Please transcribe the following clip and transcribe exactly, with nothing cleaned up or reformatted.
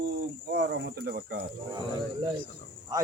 ওয়া রাহমাতুল্লাহি ওয়া বারাকাতুহু।